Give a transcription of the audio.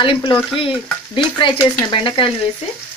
తాలింపులోకి deep fry చేసిన బెండకాయలు వేసి.